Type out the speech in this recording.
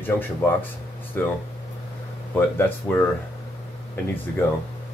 Junction box still, but that's where it needs to go.